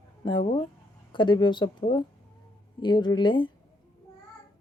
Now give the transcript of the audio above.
ನಾವು ಕರಿಬೇವು ಸೊಪ್ಪು, ಈರುಳ್ಳಿ.